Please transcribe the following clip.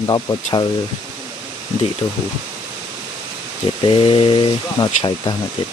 Ntaub pob chaw ntim rau huv. Ces peb noj tshais tag no ces.